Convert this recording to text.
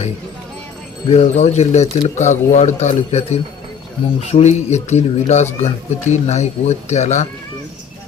आहे. बेळगाव जिल्ह्यातील कागवाड तालुक्यातील मंगसुळी येथील विलास गणपती नाईक व त्याला.